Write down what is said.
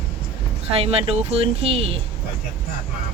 ใครมาดูพื้นที่ ใส่ชัดชาติมา